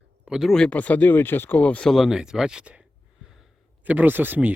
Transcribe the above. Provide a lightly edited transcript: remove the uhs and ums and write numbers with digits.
По-друге, посадили частково в солонець, бачите? Це просто смішно.